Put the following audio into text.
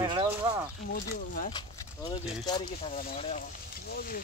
मोदी है।